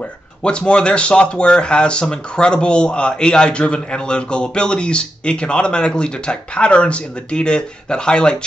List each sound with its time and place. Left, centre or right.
0.4 s speech: left